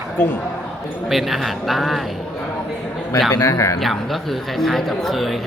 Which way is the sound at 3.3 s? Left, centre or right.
Left.